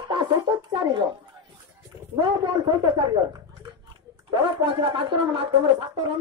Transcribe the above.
ତା ସହିତ 4 run. 9 ball ସହିତ 4 ରନ୍। ଦଳ ପହଞ୍ଚିଲା 5 ରନ୍ ମାଧ୍ୟମରେ 7 ରନ୍।